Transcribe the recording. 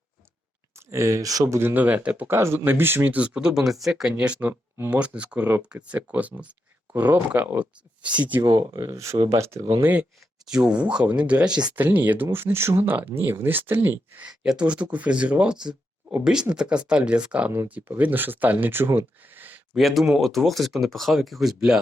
Що буде нове, те покажу. Найбільше мені тут сподобалося, це, звісно, мощність коробки, це космос. Коробка, от всі ті, що ви бачите, вони, ті вуха, вони, до речі, стальні. Я думав, що вони чугуна. Ні, вони стальні. Я ту штуку фрезерував, це обична така сталь в'язка, ну, типу, видно, що сталь, не чугун. Бо я думав, от того хтось понапихав якихось бля.